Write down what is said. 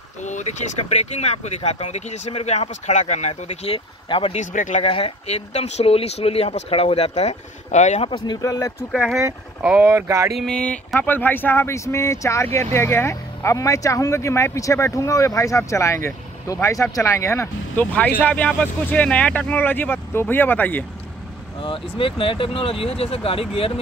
तो देखिए इसका ब्रेकिंग मैं आपको दिखाता हूँ। देखिए जैसे मेरे को यहाँ पर खड़ा करना है तो देखिए यहाँ पर डिस्क ब्रेक लगा है, एकदम स्लोली स्लोली यहाँ पर खड़ा हो जाता है। यहाँ पर न्यूट्रल लग चुका है और गाड़ी में यहाँ पर भाई साहब इसमें 4 गियर दिया गया है। अब मैं चाहूँगा कि मैं पीछे बैठूंगा और ये भाई साहब चलाएंगे, तो भाई साहब चलाएंगे, है ना। तो भाई साहब यहाँ पर कुछ नया टेक्नोलॉजी तो भैया बताइए। इसमें एक नया टेक्नोलॉजी है, जैसे गाड़ी गियर में।